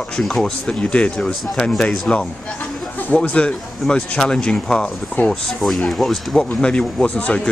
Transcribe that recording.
Course that you did, it was 10 days long. What was the most challenging part of the course for you? What maybe wasn't so good?